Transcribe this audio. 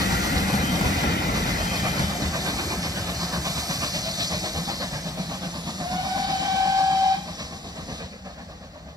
(no speech)